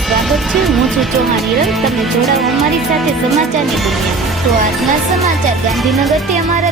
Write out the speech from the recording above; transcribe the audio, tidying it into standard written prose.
સ્વાગત છે. હું છું ચૌહાણ હિરલ. તમે જોડાઓ અમારી સાથે સમાચારની દુનિયામાં. તો આજના સમાચાર ગાંધીનગરથી અમારા.